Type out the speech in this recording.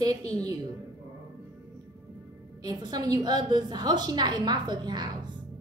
Protecting you. And for some of you others, I hope she not in my fucking house.